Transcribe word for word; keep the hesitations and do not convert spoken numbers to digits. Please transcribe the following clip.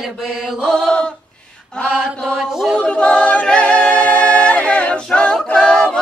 Было, а то у дворе в шелковом.